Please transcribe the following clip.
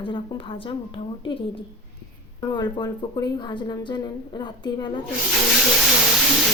রকম ভাজা মোটামুটি রেডি। অল্প অল্প করেই ভাজলাম জানেন, রাত্রিবেলা তো।